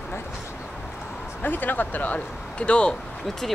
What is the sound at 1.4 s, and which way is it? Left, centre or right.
Speech, left.